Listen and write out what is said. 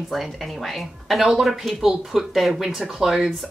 Queensland anyway. I know a lot of people put their winter clothes